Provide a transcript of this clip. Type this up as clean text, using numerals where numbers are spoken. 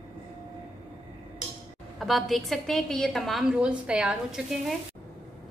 अब आप देख सकते हैं कि ये तमाम रोल्स तैयार हो चुके हैं।